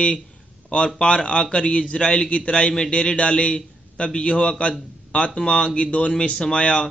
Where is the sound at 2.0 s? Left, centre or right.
Left.